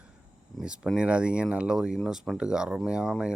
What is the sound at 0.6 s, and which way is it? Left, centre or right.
Speech, centre.